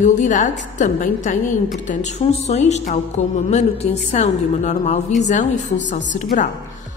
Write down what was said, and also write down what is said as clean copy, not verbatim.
Realidade também têm importantes funções, tal como a manutenção de uma normal visão e função cerebral.